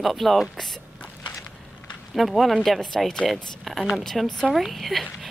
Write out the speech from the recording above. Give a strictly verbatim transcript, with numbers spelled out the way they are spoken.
Got vlogs. Number one, I'm devastated, and number two, I'm sorry.